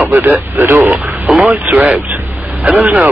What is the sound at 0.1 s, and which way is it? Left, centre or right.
Speech, right.